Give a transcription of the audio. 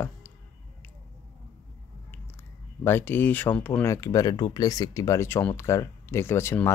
বাড়িটি সম্পূর্ণ একেবারে ডুপ্লেক্স একটি বাড়ি, চমৎকার দেখতে পাচ্ছেন।